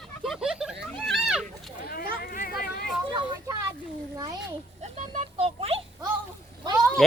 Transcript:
ธรรมชาติอยู่ไง นั่นตกไหม โอ้